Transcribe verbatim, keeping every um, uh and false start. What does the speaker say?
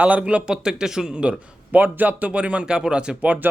কালারগুলো প্রত্যেকটা সুন্দর, পর্যাপ্ত পরিমাণ কাপড় আছে, পর্যাপ্ত।